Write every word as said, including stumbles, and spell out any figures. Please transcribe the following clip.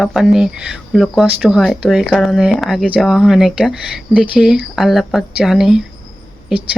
ব্যাপার নিয়ে হলো কষ্ট হয়, তো এই কারণে আগে যাওয়া হয় না। দেখি আল্লাহ পাক জানে ইচ্ছা।